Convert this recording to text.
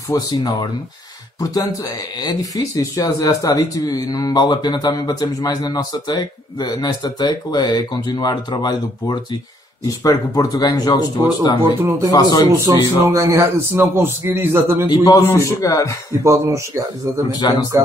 Fosse enorme. Portanto, é difícil, isto já está dito e não vale a pena também batermos mais nesta tecla, é continuar o trabalho do Porto e espero que o Porto ganhe os jogos todos também. O Porto não tem outra solução se não ganhar, se não conseguir exatamente o E pode não chegar. E pode não chegar, exatamente. Já não.